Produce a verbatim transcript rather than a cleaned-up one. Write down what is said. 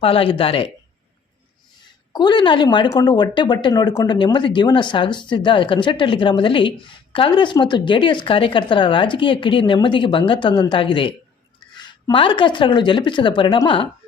ಪಾಲಾಗಿದ್ದಾರೆ. ಕೂಲಿ ನಾಲಿ ಮಾಡಿಕೊಂಡು ಹೊಟ್ಟೆ ಬಟ್ಟೆ ನೋಡಿಕೊಂಡು ನೆಮ್ಮದಿ ಜೀವನ ಸಾಗಿಸುತ್ತಿದ್ದ ಕನಶೆಟ್ಟಹಳ್ಳಿ ಗ್ರಾಮದಲ್ಲಿ ಕಾಂಗ್ರೆಸ್ ಮತ್ತು ಜೆಡಿಎಸ್ ಕಾರ್ಯಕರ್ತರ ರಾಜಕೀಯ ಕಿಡಿ ನೆಮ್ಮದಿಗೆ ಭಂಗ ತಂದಂತಾಗಿದೆ. ಮಾರಕಾಸ್ತ್ರಗಳು ಜಲಪಿಸಿದ ಪರಿಣಾಮ.